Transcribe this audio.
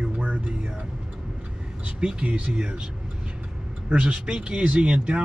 Where the speakeasy is. There's a speakeasy in